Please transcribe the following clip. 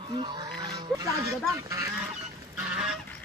鸡，下几个蛋。